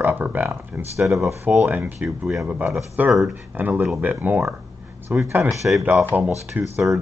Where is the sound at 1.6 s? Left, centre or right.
Right.